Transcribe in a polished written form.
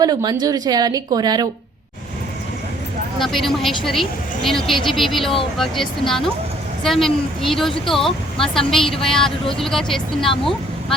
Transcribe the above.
మంజూరు చేయాలని కోరారు. నా పేరు మహేశ్వరి, నేను కేజీబీవీలో వర్క్ చేస్తున్నాను. సార్, మేము ఈ రోజుతో మా సమ్మె 26 రోజులుగా చేస్తున్నాము. మా